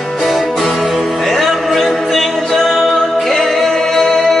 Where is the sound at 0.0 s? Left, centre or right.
Centre.